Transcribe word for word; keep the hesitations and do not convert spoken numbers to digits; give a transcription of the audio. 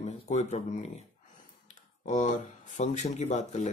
में कोई प्रॉब्लम नहीं है। और फंक्शन की बात कर लेते।